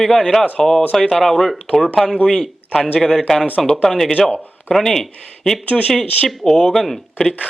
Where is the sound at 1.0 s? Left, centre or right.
Left.